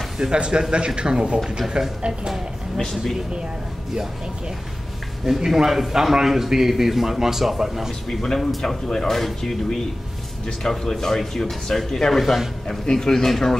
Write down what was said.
That's your terminal voltage, okay? Okay, and this Mr. B. should be VR then. Yeah. Thank you. And you can write it, I'm writing it as VAB as myself right now. Mr. B, whenever we calculate REQ, do we just calculate the REQ of the circuit? Everything, including the internal